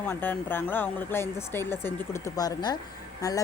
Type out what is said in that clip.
மாட்டேன்றாங்களோ அவங்களுக்குலாம் இந்த ஸ்டைலில் செஞ்சு கொடுத்து பாருங்கள். நல்லா.